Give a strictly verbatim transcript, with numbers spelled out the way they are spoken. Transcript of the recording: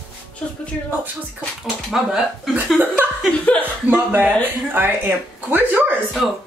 Just put yours on. Oh, Chelsea, come. Oh, my bad. My bad. I am. Where's yours? Oh.